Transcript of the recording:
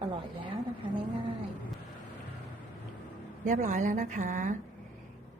อร่อยแล้วนะคะง่ายๆ เรียบร้อยแล้วนะคะ